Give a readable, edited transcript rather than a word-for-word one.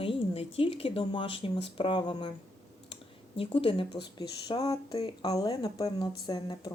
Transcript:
І не тільки домашніми справами, нікуди не поспішати, але, напевно, це не про.